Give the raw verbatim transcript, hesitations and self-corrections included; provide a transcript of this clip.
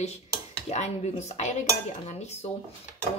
Die einen mögen es eiriger, die anderen nicht so.